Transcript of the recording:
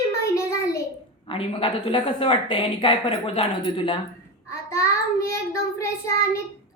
महिने झाले. आणि मग आता तुला कसं वाटतंय आणि काय फरक जाणवतोय तुला? आता मी एकदम फ्रेश आहे आणि.